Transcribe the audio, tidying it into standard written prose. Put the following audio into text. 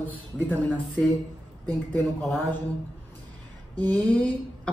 Vitamina C tem que ter no colágeno. E a